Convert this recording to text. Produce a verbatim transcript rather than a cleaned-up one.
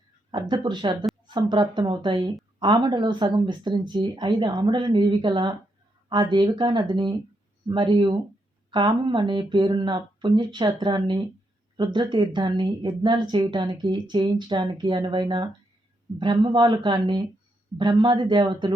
అర్ధపురుషార్థం సంప్రాప్తమవుతాయి. ఆమడలో సగం విస్తరించి ఐదు ఆమడల నిడివి గల ఆ దేవికా నదిని మరియు కామం అనే పేరున్న పుణ్యక్షేత్రాన్ని, రుద్రతీర్థాన్ని యజ్ఞాలు చేయటానికి చేయించటానికి అనువైన బ్రహ్మవాలుకాన్ని బ్రహ్మాది దేవతలు.